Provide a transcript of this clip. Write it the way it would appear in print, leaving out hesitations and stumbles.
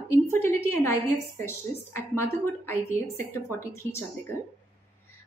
Infertility and IVF specialist at Motherhood IVF, Sector 43, Chandigarh.